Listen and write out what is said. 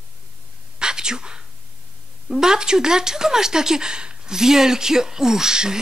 Babciu, babciu, dlaczego masz takie wielkie uszy?